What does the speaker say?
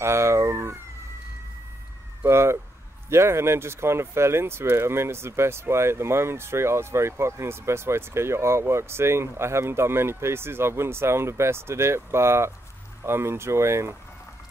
But yeah, and then just kind of fell into it. I mean, it's the best way at the moment. Street art's very popular. It's the best way to get your artwork seen. I haven't done many pieces. I wouldn't say I'm the best at it, but I'm enjoying.